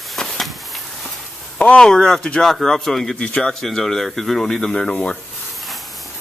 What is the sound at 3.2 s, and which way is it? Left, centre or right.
Speech, left.